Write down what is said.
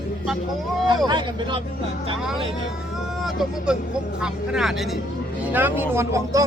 ปะโถ ทักทายกันไปรอบนึงล่ะจำกันบ่ได้เนี่ย ต้องมาเบิ่งคมขำขนาดนี้นี่ มีน้ำมีนวลอองต้อ